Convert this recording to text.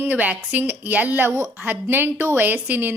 Waxing ಎಲ್ಲವೂ 18 ವಯಸ್ಸಿನಿಂದ.